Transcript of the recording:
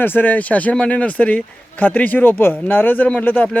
Nursery आहे, शासनमान्य nursery, खात्रीची रोपं. नारळ जर म्हटलं तर आपल्या.